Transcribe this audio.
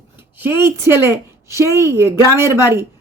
সেই ছেলে, সেই গ্রামের বাড়ি।